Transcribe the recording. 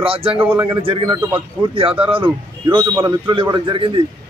రాజ్యాంగ ఉల్లంఘన జరిగినట్టు మాకు పూర్తి ఆధారాలు ఈరోజు మన మిత్రులు ఇవ్వడం జరిగింది.